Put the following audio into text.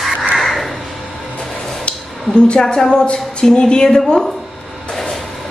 2 চা চামচ চিনি দিয়ে দেব।